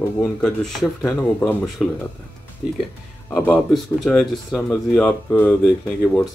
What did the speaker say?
वो उनका जो शिफ्ट है ना, वो बड़ा मुश्किल हो जाता है, ठीक है। अब आप इसको चाहे जिस तरह मर्ज़ी आप देख लें कि।